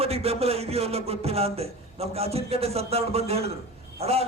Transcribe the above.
ಮಟ್ಟಿಗೆ ಬೆಂಬಲ ಇದೆಯೋ ಇಲ್ಲ ಗೊತ್ತಿಲ್ಲ ಅಂದೆ. ನಮ್ ಕಾಚಿನಕಟ್ಟೆ ಸತ್ಯನಾರಾಯಣ ಬಂದು ಹೇಳಿದ್ರು, ಅಣ್ಣ.